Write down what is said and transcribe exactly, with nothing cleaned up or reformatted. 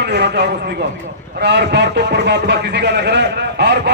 नहीं होना चाहो कुश्ती का। और आर पार तो परमात्मा किसी का न करे, आर पार।